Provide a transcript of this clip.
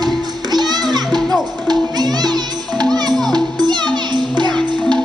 မရွေးဘူးလား။ နို့။ မရွေးရင်ကိုယ့်ဘက်ကိုပြမယ်။ ပြ။